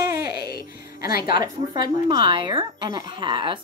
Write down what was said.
And I got it from Fred Meyer, and it has